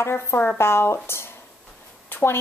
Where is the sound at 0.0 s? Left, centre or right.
Left.